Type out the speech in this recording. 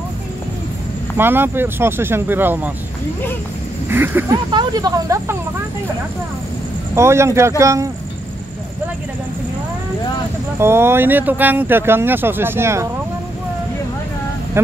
Mana sosis yang viral, Mas? Ini. Saya tahu dia bakal datang, makanya saya nggak dagang. Oh, yang dagang. Gue lagi dagang cemilan. Ya. Oh, ini tukang dagangnya sosisnya. Dorongan gua. Iya, mana?